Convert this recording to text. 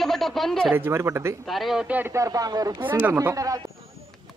சரி, மாதிரி பட்டது. சிங்கிள் மட்டும்.